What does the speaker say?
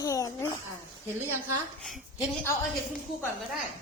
เห็น เห็นหรือยังคะ เห็นเอาเห็นคุณครูก่อนก็ได้